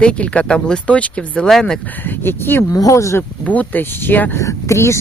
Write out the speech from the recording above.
Декілька там листочків зелених, які може бути ще трішки.